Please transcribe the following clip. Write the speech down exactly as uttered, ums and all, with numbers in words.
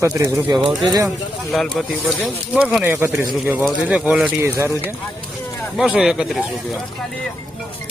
એકત્રીસ રૂપિયા ભાવ છે. લાલપતિ ઉપર છે. બસો ને એકત્રીસ રૂપિયા ભાવ છે. ક્વોલિટી એ સારું છે. બસો એકત્રીસ રૂપિયા.